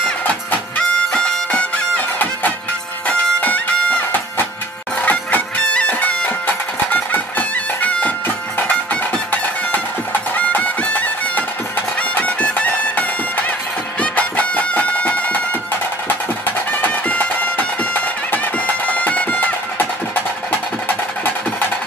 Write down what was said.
(no speech)